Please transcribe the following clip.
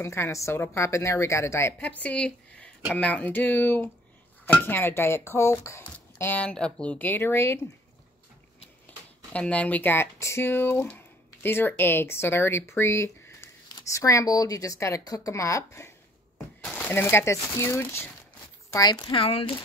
Some kind of soda pop in there. We got a Diet Pepsi, a Mountain Dew, a can of Diet Coke, and a blue Gatorade. And then we got two, these are eggs, so they're already pre-scrambled. You just got to cook them up. And then we got this huge 5-pound